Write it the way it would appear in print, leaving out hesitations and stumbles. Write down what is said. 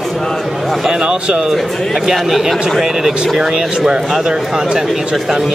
And also, again, the integrated experience where other content feeds are coming